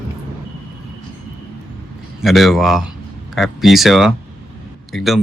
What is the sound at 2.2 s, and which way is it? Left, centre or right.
Speech, centre.